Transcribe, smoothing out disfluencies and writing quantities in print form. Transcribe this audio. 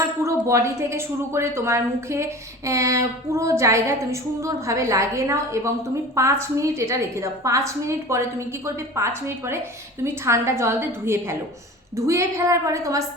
পুরো বডি থেকে শুরু করে তোমার মুখে পুরো জায়গায় তুমি সুন্দরভাবে লাগিয়ে নাও এবং তুমি 5 মিনিট এটা রেখে দাও। 5 মিনিট পরে তুমি কি করবে, 5 মিনিট পরে তুমি ঠান্ডা জল দিয়ে ধুয়ে ফেলো। ধুয়ে ফেলার পরে তোমার